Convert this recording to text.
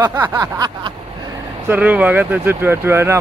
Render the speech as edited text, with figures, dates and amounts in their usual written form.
Seru banget 7226.